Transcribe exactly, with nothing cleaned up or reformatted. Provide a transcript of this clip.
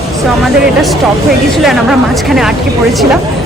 So আমাদের এটা stop হয়ে গেছিলো অ্যান্ড আমরা মাঝখানে আটকে পড়েছিলাম।